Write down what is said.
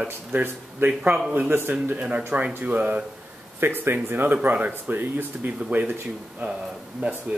They probably listened and are trying to fix things in other products, but it used to be the way that you mess with.